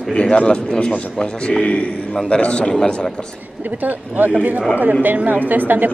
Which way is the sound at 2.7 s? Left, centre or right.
Centre.